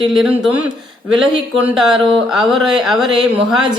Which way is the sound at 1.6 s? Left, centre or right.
Centre.